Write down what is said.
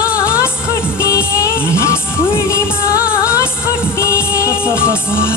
குட்டியே, புள்ளிமான் குட்டியே.